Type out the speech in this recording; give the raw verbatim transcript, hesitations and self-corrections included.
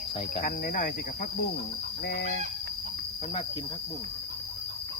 ใส่กัน กันน้อยๆสิกับผักบุ้งแน่ มันมากินผักบุ้ง